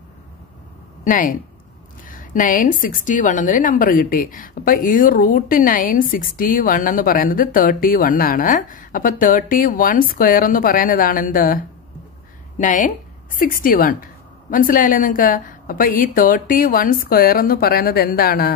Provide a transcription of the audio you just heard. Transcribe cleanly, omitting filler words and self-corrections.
9. 961 എന്നൊരു നമ്പർ കിട്ടി. അപ്പൊ ഈ റൂട്ട് 961 എന്ന് പറയുന്നത് 31 ആണ്. അപ്പൊ 31 സ്ക്വയർ എന്ന് പറയുന്നതാണ് എന്ത്? 961. മനസ്സിലായല്ലേ നിങ്ങൾക്ക്? അപ്പൊ ഈ 31 സ്ക്വയർ എന്ന് പറയുന്നത് എന്താണ്?